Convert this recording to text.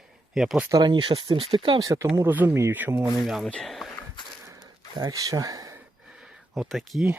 Я просто раніше з цим стикався, тому розумію, чому вони в'януть. Так що отакі.